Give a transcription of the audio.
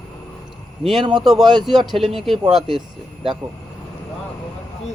মেয়ের মতো বয়সী আর ছেলে মেয়েকেই পড়াতে এসছে, দেখো।